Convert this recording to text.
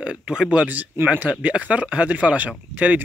تحبها معناتها بأكثر هذه الفراشة. تلد.